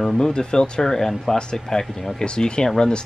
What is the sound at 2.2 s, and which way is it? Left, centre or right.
Speech, left.